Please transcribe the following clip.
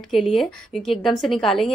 के लिए, क्योंकि एकदम से निकालेंगे।